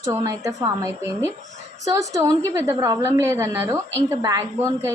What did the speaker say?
Stone అయితే form అయిపోయింది. So స్టోన్కి పెద్ద ప్రాబ్లం లేదన్నారు. ఇంకా బ్యాక్ బోన్కి.